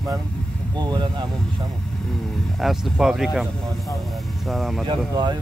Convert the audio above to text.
Mənim gowy gören amum şamum. Aslı fabrikam. Salamat bol. Dayı.